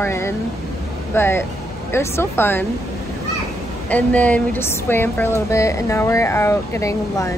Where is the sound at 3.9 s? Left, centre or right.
Centre.